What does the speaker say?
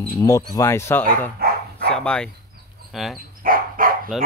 Một vài sợi thôi sẽ bay. Đấy. Lớn.